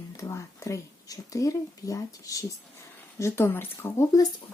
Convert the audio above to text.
2, 3, 4, 5, 6. Житомирська область.